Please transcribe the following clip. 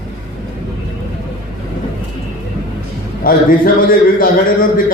आज देशामध्ये विविध आघाड्यांवरती.